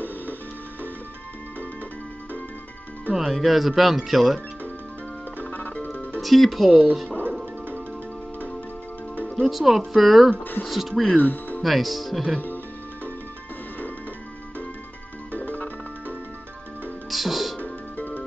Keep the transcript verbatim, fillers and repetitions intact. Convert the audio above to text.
Come on, you guys are bound to kill it. T-pole. That's not fair. It's just weird. Nice.